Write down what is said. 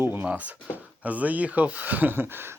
У нас. Заїхав.